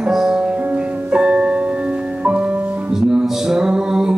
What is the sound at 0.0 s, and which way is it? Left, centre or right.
Music, centre.